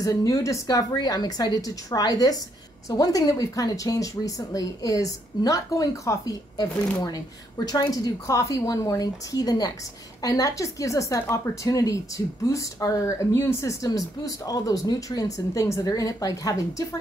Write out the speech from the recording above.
Is a new discovery. I'm excited to try this. So one thing that we've kind of changed recently is not going coffee every morning. We're trying to do coffee one morning, tea the next. And that just gives us that opportunity to boost our immune systems, boost all those nutrients and things that are in it by having different